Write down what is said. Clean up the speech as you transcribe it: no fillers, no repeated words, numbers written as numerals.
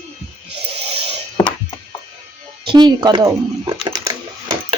ক্ষীর কদম।